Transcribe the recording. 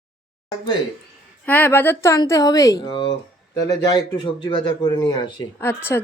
লাগবে? হ্যাঁ, বাজার তো আনতে হবেই। ও, তাহলে যাই একটু সবজি বাজার করে নিয়ে আসি। আচ্ছা।